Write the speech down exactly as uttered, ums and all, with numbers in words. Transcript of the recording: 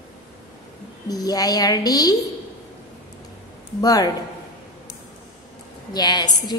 B I R D, bird. Yes.